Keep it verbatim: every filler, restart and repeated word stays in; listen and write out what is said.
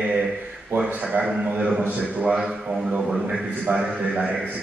Pues sacar un modelo conceptual con los volúmenes principales del área que se